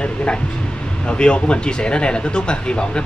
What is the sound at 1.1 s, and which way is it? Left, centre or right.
Speech, left.